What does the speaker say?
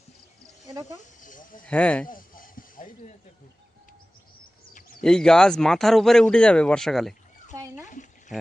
এরকম? হ্যাঁ, এই গাছ মাথার উপরে উঠে যাবে বর্ষাকালে। তাই না? হ্যাঁ।